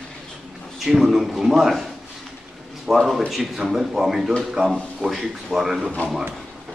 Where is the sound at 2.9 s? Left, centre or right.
Centre.